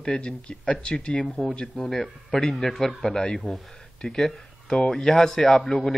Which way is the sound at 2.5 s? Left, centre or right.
Centre.